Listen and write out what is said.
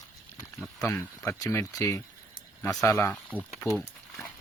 మొత్తం పచ్చిమిర్చి, మసాలా, ఉప్పు.